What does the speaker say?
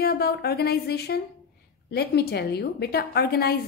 About organization? Let me tell you, beta, organization.